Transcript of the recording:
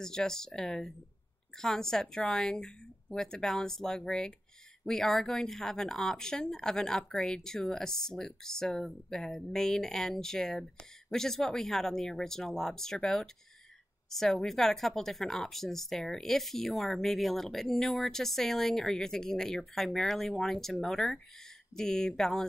Is just a concept drawing with the balanced lug rig. We are going to have an option of an upgrade to a sloop, so the main and jib, which is what we had on the original Lobsterboat. So we've got a couple different options there. If you are maybe a little bit newer to sailing, or you're thinking that you're primarily wanting to motor, the balanced